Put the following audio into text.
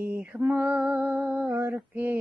Хмарки.